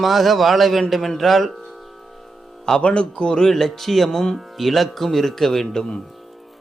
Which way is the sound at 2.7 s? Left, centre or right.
Left.